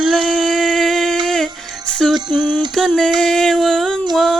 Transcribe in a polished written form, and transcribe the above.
เล สุดคะเนเวิงวา